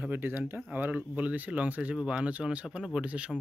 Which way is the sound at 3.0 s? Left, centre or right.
Centre.